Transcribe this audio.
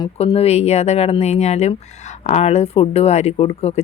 നമുക്കൊന്ന് വയ്യാതെ കിടന്നു കഴിഞ്ഞാലും ആൾ ഫുഡ് വാരി കൊടുക്കുകയൊക്കെ.